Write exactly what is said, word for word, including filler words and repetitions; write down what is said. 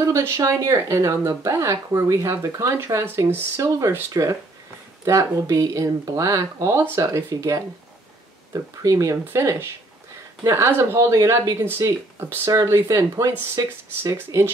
Little bit shinier, and on the back where we have the contrasting silver strip, that will be in black also if you get the premium finish. Now as I'm holding it up, you can see absurdly thin, point six six inches.